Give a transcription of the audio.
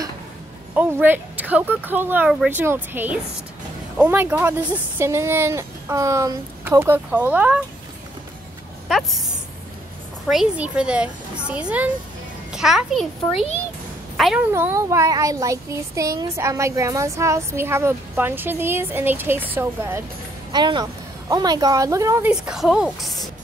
Oh, Coca-Cola original taste. Oh my god, this is cinnamon Coca-Cola? That's crazy for the season. Caffeine free? I don't know why I like these things. At my grandma's house, we have a bunch of these and they taste so good. I don't know. Oh my god, look at all these Cokes.